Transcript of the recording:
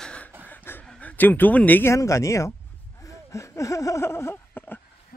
지금 두 분 내기하는 거 아니에요?